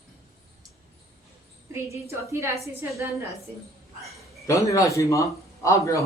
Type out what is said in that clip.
ત્રીજી ચોથી રાશિ છે ધન રાશિ. ધન રાશિમાં આ ગ્રહ.